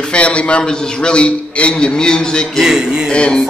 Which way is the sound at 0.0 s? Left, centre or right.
Left.